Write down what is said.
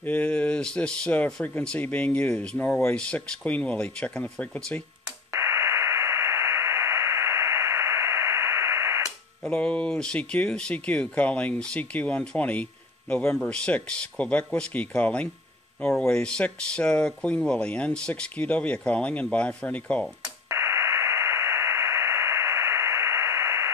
Is this frequency being used? Norway 6 Queen Willie, checking the frequency. Hello, CQ. CQ calling CQ on 20, November 6, Quebec Whiskey calling. Norway 6, Queen Willie, N6QW calling, and bye for any call.